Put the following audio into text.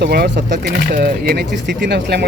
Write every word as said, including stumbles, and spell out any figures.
स्वबळावर सत्तेत येण्यास येण्याची स्थिती नसल्यामुळे.